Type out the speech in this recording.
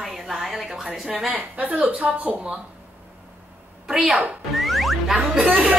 ร้ายอะไรกับใครเลยใช่ไหมแม่ แล้วสรุปชอบขมเหรอ เปรี้ยว นะ